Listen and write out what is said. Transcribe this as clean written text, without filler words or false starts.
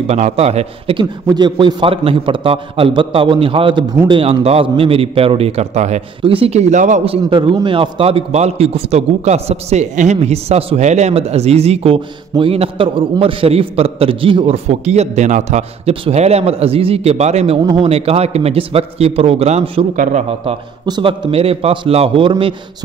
बनाता है, लेकिन मुझे कोई फ़र्क नहीं पड़ता, अलबत्ता वो निहायत भूंडे अंदाज में मेरी पैरोडी करता है। तो इसी के अलावा उस इंटरव्यू में आफ्ताब इकबाल की गुफ्तगू का सबसे अहम हिस्सा सुहैल अहमद अजीज़ी को मोइन अख्तर और उमर शरीफ पर तरजीह और फ़ौकियत देना था। जब सुहैल अहमद अजीज़ी के बारे में उन्होंने कहा कि मैं जिस वक्त ये प्रोग्राम शुरू कर रहा था उस वक्त मेरे पास लाहौर में।